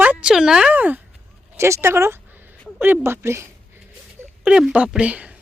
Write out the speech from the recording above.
পারছো না? চেষ্টা করো। ওরে বাপরে, ওরে বাপরে।